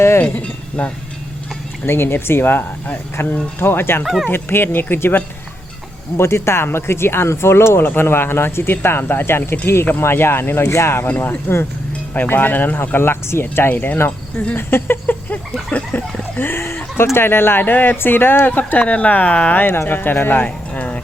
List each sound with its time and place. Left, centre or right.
0.2 s speech: left
1.9 s speech: left
4.0 s speech: centre
4.3 s speech: left
6.1 s speech: left
10.6 s speech: left
11.5 s speech: left
13.7 s speech: left
15.7 s a sound: left
16.4 s speech: left
17.6 s speech: left
18.8 s speech: left